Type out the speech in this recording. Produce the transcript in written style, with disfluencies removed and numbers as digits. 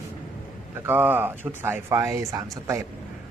แล้วก็ชุดสายไฟ 3 step